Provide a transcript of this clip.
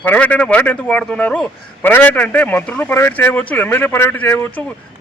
Private అనే word ఎందుకు వాడుతున్నారు? ప్రైవేట్ అంటే మంత్రులు ప్రైవేట్ చేయవచ్చు, ఎమ్మెల్యే ప్రైవేట్ చేయవచ్చు.